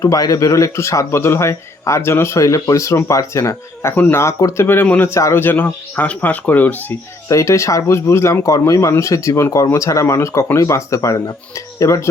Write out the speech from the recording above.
একটু বাইরে বেরোলে একটু স্বাদ বদল হয়, আর যেন শরীরে পরিশ্রম পারছে না। এখন না করতে পেরে মনে হচ্ছে আরও যেন হাঁসফাঁস করে উঠছি। তো এটাই সারবুঝ বুঝলাম, কর্মই মানুষের জীবন, কর্ম ছাড়া মানুষ কখনোই বাঁচতে পারে না। এবার।